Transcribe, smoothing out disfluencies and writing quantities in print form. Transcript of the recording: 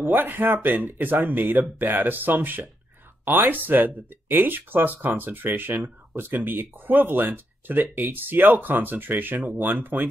What happened is I made a bad assumption. I said that the H plus concentration was going to be equivalent to the HCl concentration, 1.6